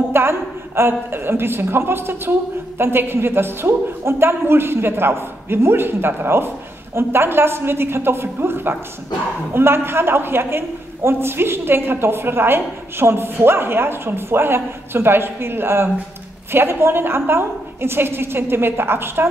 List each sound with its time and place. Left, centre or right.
0.1 s a woman's voice: right